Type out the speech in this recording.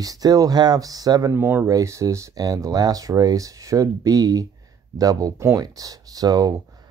We still have 7 more races, and the last race should be double points. So